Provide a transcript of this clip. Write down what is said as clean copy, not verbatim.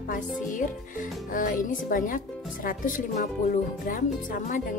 Pasir ini sebanyak 150 gram sama dengan